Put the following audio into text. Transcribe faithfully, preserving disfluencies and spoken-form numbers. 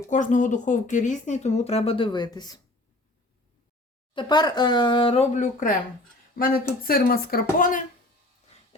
У кожного духовки різні, тому треба дивитись. Тепер е, роблю крем. У мене тут сир маскарпоне.